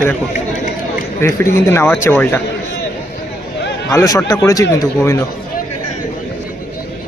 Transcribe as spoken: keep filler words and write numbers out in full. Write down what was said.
দেখো, রেফারি কিন্তু নামাচ্ছে বলটা। ভালো শটটা করেছে কিন্তু গোবিন্দ।